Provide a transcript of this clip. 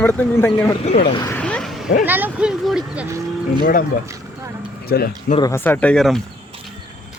ಮಾಡ್ತೀನಿ, ನೀನು ಹಂಗೆ ಮಾಡ್ತೀನಿ, ನೋಡಮ್ಮ. ನಾನು ಕುಂಫು ಹೊಡಿತೇನೆ. ನೋಡಂಬ, ಚಲೋ. ನೋಡ್ರಿ, ಹೊಸ ಟೈಗರ್.